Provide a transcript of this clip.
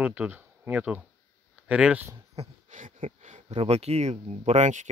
Тут нету рельс. Рыбаки, баранчики.